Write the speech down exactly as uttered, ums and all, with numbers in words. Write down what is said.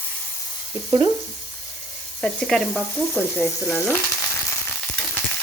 ఇప్పుడు పచ్చి కరివేపాకు కొంచెం వేస్తున్నాను.